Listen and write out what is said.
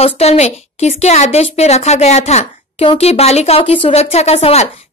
Hostel में किसके आदेश पे रखा गया था? क्योंकि बालिकाओं की सुरक्षा का सवाल।